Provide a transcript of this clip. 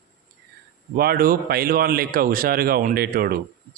వాడు పైల్వాన్ లెక్క హుషారుగా ఉండేటోడు.